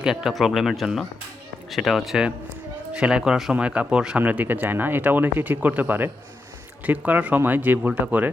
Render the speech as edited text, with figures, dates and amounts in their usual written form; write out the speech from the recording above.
একটা প্রবলেমের জন্য, সেটা হচ্ছে সেলাই করার সময় কাপড় সামনের দিকে যায় না। এটা অনেকেই ঠিক করতে পারে। ঠিক করার সময় যে ভুলটা করে।